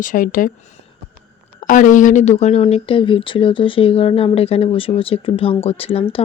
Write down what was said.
সাইডটায়। আর এইখানে দোকানে অনেকটা ভিড় ছিল, তো সেই কারণে আমরা এখানে বসে বসে একটু ঢং করছিলাম। তো।